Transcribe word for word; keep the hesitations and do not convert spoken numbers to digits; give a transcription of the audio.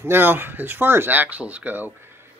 Now, as far as axles go,